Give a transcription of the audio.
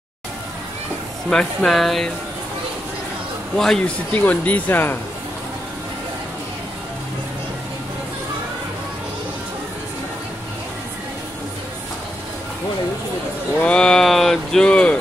Smile, smile. Why are you sitting on this ah? Wow, Jude.